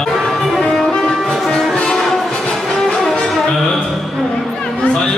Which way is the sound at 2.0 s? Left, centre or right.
Centre.